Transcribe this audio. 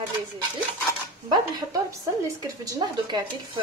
هاد les épices. من بعد نحطو البصل اللي سكرفجناه دوكا في.